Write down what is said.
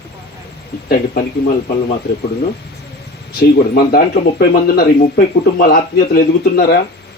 ఇట్లాంటి పనికి మాలిన పనులు మాత్రం ఎప్పుడునూ చేయకూడదు. మన దాంట్లో 30 మంది ఉన్నారు. ఈ 30 కుటుంబాల ఆత్మీయతలు ఎదుగుతున్నారా?